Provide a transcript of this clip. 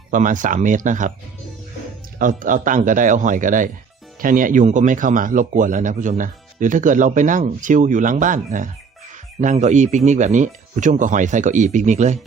ประมาณ 3 เมตรนะครับ เอาตั้งก็ได้เอาหอยก็ได้ แค่นี้ยุงก็ไม่เข้ามารบกวนแล้วนะผู้ชมนะ หรือถ้าเกิดเราไปนั่งชิลอยู่หลังบ้านนะ นั่งเก้าอี้ปิกนิกแบบนี้ผู้ชมก็หอยใส่เก้าอี้ปิกนิกเลย